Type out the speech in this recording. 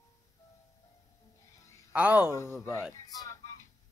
Albert.